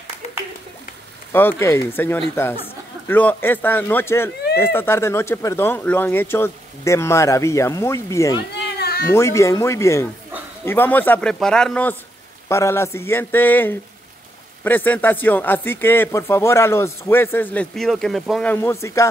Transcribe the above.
Ok, señoritas. Esta noche, esta tarde noche, perdón, lo han hecho de maravilla. Muy bien, muy bien, muy bien. Y vamos a prepararnos para la siguiente presentación. Así que, por favor, a los jueces les pido que me pongan música.